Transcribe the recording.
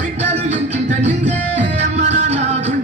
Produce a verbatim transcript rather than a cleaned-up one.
బిడ్డలు ఇంటింట నిండే అమ్మ నాన్న.